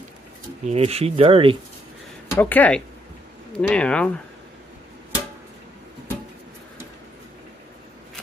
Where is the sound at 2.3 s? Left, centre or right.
Centre.